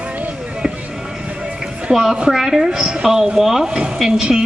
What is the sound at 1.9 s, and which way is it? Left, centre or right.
A woman's voice, centre.